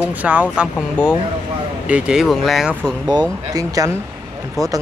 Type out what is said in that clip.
46804, địa chỉ vườn lan ở phường 4, Tiến Chánh, thành phố Tân.